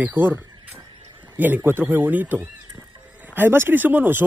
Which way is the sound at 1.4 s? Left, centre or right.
Right.